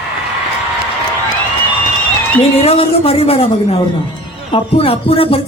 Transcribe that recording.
ನೀನು ಇರೋವರೆಗೂ ಮರಿಬೇಡ ಮಗನ ಅವ್ರನ್ನ. ಅಪ್ಪುನ.